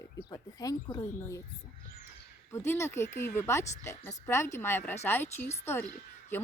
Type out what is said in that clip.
І потихеньку руйнується. Будинок, який ви бачите, насправді має вражаючу історію. Йому